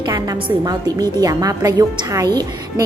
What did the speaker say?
การนำสื่อมัลติมีเดียมาประยุกต์ใช้ใน